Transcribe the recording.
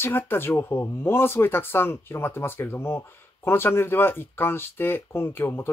違った情報、ものすごいたくさん広まってますけれども、このチャンネルでは一貫して根拠をもと